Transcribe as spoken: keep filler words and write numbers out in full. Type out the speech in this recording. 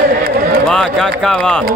वाह काका वाह।